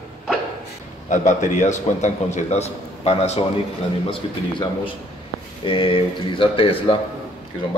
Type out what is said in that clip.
Las baterías cuentan con celdas Panasonic, las mismas que utiliza Tesla, que son